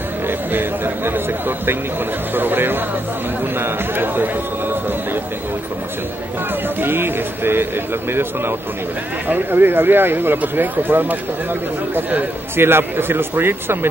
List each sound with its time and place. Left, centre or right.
0.3 s a man's voice: right
2.3 s speech: right
6.8 s speech: right